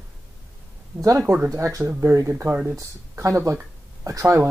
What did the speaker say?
Exotic Orchard is actually a very good card. It's kind of like a tri-land.